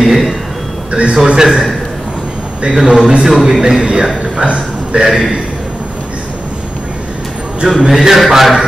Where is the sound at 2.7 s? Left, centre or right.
Right.